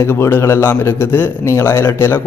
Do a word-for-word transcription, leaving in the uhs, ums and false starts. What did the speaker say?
வீடுகள் எல்லாம் இருக்குது. நீங்கள் அயலட்டையில்.